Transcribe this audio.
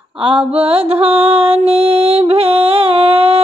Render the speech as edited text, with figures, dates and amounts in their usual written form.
अब धनी।